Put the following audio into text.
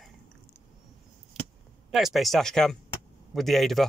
Nextbase dashcam with the aid of a